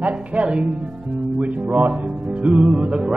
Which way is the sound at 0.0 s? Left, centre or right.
Right.